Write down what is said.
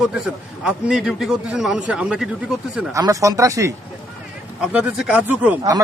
করতেছেন, আপনি ডিউটি করতেছেন মানুষের, আমরা কি ডিউটি করতেছি না? আমরা সন্ত্রাসী। আপনাদের যে কার্যক্রম। আমরা।